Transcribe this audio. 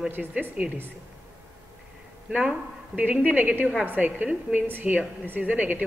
Much is this EDC. Now during the negative half cycle, means here this is the negative